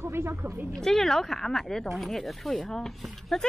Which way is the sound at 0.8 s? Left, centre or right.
Centre.